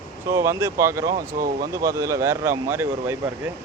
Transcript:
So வந்து பார்க்குறோம். So வந்து பார்த்ததுல வேறு மாதிரி ஒரு வைப்பாக இருக்குது.